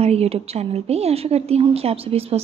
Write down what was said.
हमारे YouTube channel पे। आशा करती हूँ कि आप सभी स्वस्थ।